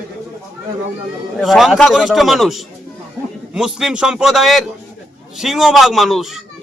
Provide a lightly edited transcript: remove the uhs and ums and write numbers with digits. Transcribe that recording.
সংখ্যাগরিষ্ঠ মানুষ, মুসলিম সম্প্রদায়ের সিংহভাগ মানুষ।